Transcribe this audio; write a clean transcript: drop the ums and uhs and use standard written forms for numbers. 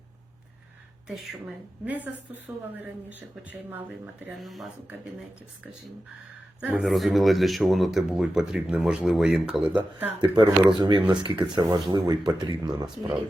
Те, що ми не застосовували раніше, хоча й мали матеріальну базу кабінетів, скажімо. Ми не розуміли, для чого воно те було і потрібне, можливо, інколи. Да? Так. Тепер ми розуміємо, наскільки це важливо і потрібно насправді.